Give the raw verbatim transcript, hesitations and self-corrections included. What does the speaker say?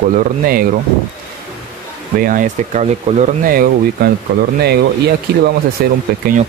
Color negro. Vean este cable color negro, ubican el color negro y aquí le vamos a hacer un pequeño